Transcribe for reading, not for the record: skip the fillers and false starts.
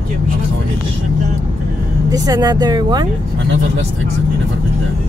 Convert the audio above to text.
Al Khawaneej. This another one? Another last exit. We never been there.